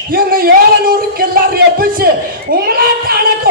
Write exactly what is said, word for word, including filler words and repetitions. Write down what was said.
ಇನ್ನು ಏಳುನೂರು ಕಿಲ್ಲಾರಿ ಎಬ್ಬಿಸಿ ಉಮಲಾ ಠಾಣಕ್ಕೆ.